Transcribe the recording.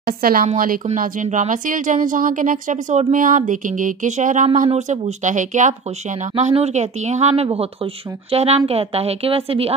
अस्सलामुअलैकुम नाज़रीन, drama serial जाने जहां के नेक्स्ट एपिसोड में आप देखेंगे कि शहराम महनूर से पूछता है कि आप खुश हैं ना। महनूर कहती है हाँ मैं बहुत खुश हूँ। शहराम कहता है कि वैसे भी।